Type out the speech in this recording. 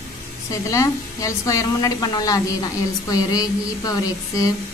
So இதில் L square முன்னாடி பண்ணோம்ல, அதே தான். L square e power x.